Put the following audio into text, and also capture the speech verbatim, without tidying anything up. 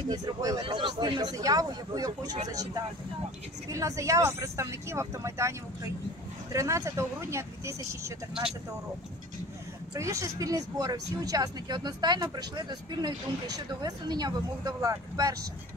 Зробили таку спільну заяву, яку я хочу зачитати. Спільна заява представників автомайданів України тринадцятого грудня дві тисячі чотирнадцятого року. Провівши спільні збори, всі учасники одностайно прийшли до спільної думки щодо висунення вимог до влади. Перше.